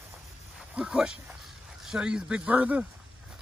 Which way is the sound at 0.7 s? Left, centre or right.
Centre.